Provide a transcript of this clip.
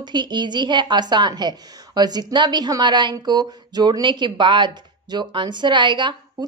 ही easy है, आसान है। और जितना भी हमारा इनको जोड़ने के बाद जो आंसर आएगा।